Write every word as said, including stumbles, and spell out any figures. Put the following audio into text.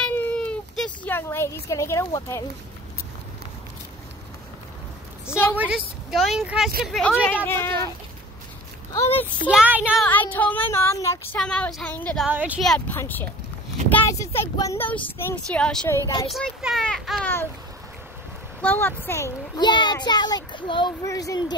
And this young lady's gonna get a whooping. So we're just going across the bridge right oh my God, now. Oh, that's so Yeah, I know. I told my mom next time I was hanging the Dollar Tree, I'd punch it. Guys, it's like one of those things here. I'll show you guys. It's like that uh, blow up thing. Oh yeah, it's at like Clover's and